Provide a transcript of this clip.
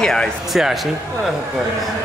Reais. O que você acha, hein? Ah, rapaz.